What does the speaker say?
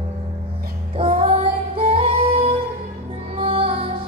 Той.